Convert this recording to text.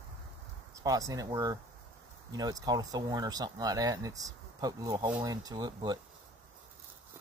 Spots in it where, you know, it's caught a thorn or something like that, and it's poked a little hole into it, but.